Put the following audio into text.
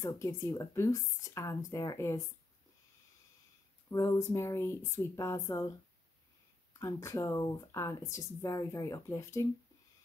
So it gives you a boost, and there is rosemary, sweet basil and clove, and it's just very, very uplifting.